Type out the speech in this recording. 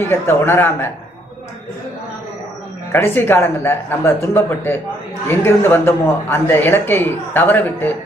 ஆன்மீகத்தை உணராம கடைசி காலங்களில் நம்ம துன்பப்பட்டு எங்கிருந்து வந்தோமோ அந்த இலக்கை தவற விட்டு.